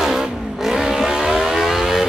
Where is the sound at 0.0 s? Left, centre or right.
Centre.